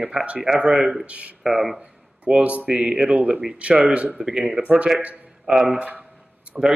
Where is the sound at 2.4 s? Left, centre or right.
Right.